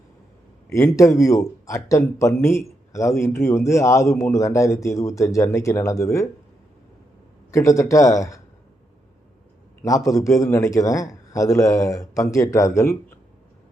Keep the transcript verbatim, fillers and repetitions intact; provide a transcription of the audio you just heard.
Interview attend பண்ணி, அதாவது interview வந்து ஆறு மூணு ரெண்டாயிரத்தி இருபத்தஞ்சு அன்னைக்கு நடந்தது. கிட்டத்தட்ட நாற்பது பேருன்னு நினைக்கிறேன் அதில் பங்கேற்றார்கள்.